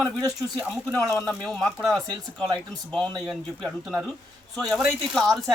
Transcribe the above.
మన వీడియోస్ చూసి అమ్ముకునే వాళ్ళ వల్ల మేము మాకు కూడా సేల్స్ కావాలి, ఐటమ్స్ బాగున్నాయి అని చెప్పి అడుగుతున్నారు. సో ఎవరైతే ఇట్లా 6.